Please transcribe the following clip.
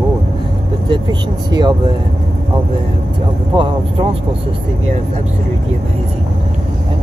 But the efficiency of the transport system here is absolutely amazing. And